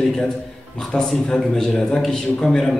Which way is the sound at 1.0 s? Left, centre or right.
Centre.